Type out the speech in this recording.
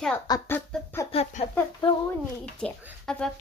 A ponytail. A.